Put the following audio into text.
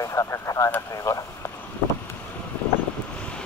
Turkish 93 Golf.